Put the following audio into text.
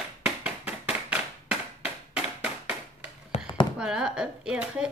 Voilà, hop, et après.